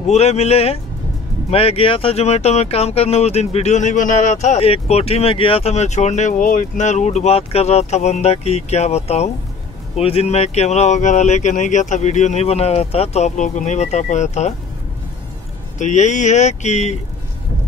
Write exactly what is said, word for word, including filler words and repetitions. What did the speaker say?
बुरे मिले हैं। मैं गया था जोमेटो में काम करने, उस दिन वीडियो नहीं बना रहा था। एक कोठी में गया था मैं छोड़ने, वो इतना रूड बात कर रहा था बंदा कि क्या बताऊं। उस दिन मैं कैमरा वगैरह लेके नहीं गया था, वीडियो नहीं बना रहा था, तो आप लोगों को नहीं बता पाया था। तो यही है कि।